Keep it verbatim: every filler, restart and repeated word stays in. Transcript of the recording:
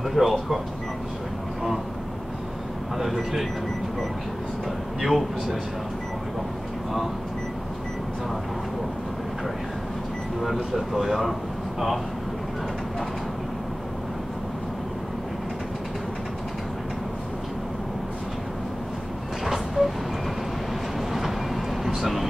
Det tror jag är asskönt. Ja. Han är lite dryg när vi kommer tillbaka. Sådär. Jo, precis. Kommer igång. Ja. Sen när han kommer igång då blir det cray. Det är väldigt lätt att göra. Ja. Och sen om